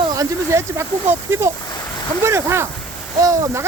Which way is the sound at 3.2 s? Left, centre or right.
Right.